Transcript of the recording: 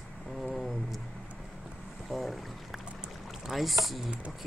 Oh, I see. Okay.